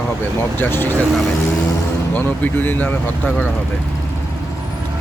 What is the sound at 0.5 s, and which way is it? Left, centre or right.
Speech, left.